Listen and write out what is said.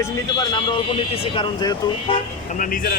বেশি নিতে পারেন, আমরা অল্প নিতেছি, কারণ যেহেতু আমরা নিজেরা।